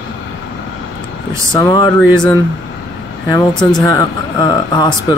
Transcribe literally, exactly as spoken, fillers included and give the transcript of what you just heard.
For some odd reason, Hamilton's ha- uh, hospital.